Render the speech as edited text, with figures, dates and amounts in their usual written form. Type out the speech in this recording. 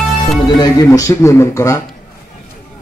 মদিনায় গিয়ে মসজিদ নির্মাণ করা।